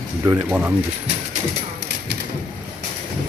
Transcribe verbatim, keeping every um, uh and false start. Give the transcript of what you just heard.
I'm doing it one hundred.